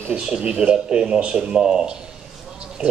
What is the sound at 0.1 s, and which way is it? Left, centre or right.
A man's voice, centre.